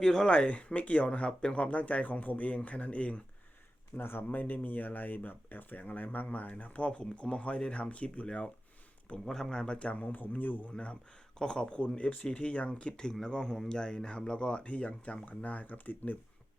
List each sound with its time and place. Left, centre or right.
0.0 s speech: centre
0.3 s speech: left
3.9 s speech: left
4.3 s speech: left
9.1 s speech: centre
9.7 s speech: left
10.2 s speech: left
11.3 s speech: centre; by 16.1 s left